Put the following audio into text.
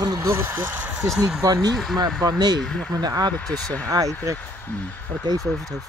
Van het dorpje. Het is niet Barney, maar Barney. Nog met een A ertussen. A-Y. Had ik even over het hoofd.